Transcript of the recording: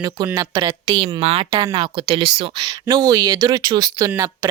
అనుకున్న ప్రతి మాట నాకు తెలుసు. నువ్వు ఎదురు చూస్తున్న.